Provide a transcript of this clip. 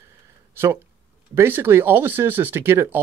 So basically all this is is to get it